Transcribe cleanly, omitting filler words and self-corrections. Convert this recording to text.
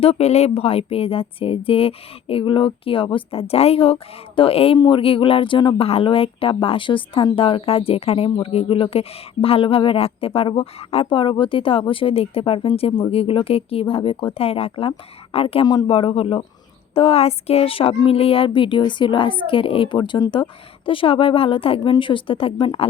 পেলে ভয় পেয়ে যাচ্ছে যে এগুলো কি অবস্থা। যাই হোক, তো এই মুরগিগুলোর জন্য ভালো একটা বাসস্থান দরকার, যেখানে মুরগিগুলোকে ভালোভাবে রাখতে পারবো। আর পরবর্তীতে অবশ্যই দেখতে পারবেন যে মুরগিগুলোকে কিভাবে কোথায় রাখলাম আর কেমন বড় হলো। তো আজকের সব মিলিয়ে আর ভিডিও ছিল আজকের এই পর্যন্ত। তো সবাই ভালো থাকবেন, সুস্থ থাকবেন।